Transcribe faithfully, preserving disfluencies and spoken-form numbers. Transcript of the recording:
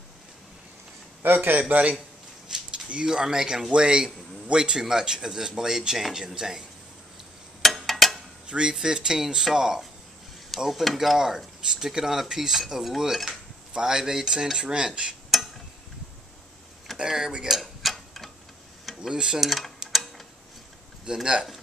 Okay, buddy, you are making way, way too much of this blade changing thing. three fifteen saw, open guard, stick it on a piece of wood, five eighths inch wrench. There we go. Loosen the nut.